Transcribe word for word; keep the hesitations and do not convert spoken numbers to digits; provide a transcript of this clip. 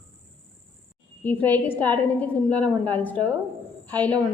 ఈ ఫ్రైకి స్టార్టింగ్ నుంచి సిమ్లోనే ఉండాలి, స్టవ్ హైలో.